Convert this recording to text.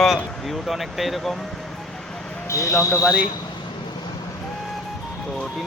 ভিউটা অনেকটা এরকম। এই হলো আমরা বাড়ি। তো।